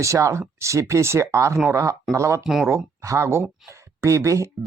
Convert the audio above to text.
Vishal CPC 643 ಹಾಗೂ PB.